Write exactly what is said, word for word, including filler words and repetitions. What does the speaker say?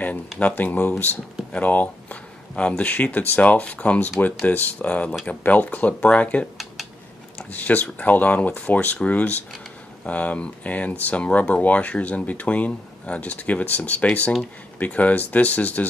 And nothing moves at all. Um, the sheath itself comes with this uh, like a belt clip bracket. It's just held on with four screws um, and some rubber washers in between, uh, just to give it some spacing, because this is designed.